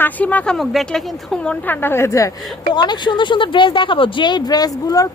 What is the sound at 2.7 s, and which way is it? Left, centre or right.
A woman's voice, left.